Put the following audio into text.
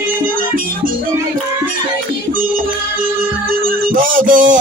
Baba.